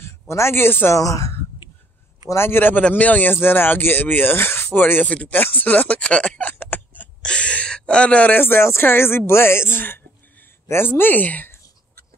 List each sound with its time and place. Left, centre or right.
0.0 s speech: left
0.9 s a woman's voice: left
2.2 s speech: left
2.9 s speech: left
3.3 s speech: left
6.4 s a sound: left
7.2 s a sound: left
8.3 s speech: left